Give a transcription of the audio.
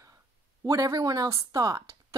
What everyone else thought.